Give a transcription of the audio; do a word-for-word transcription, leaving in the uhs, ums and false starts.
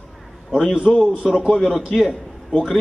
Організовував у сорокові роки.